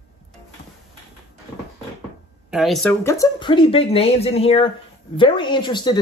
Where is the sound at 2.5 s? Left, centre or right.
Centre.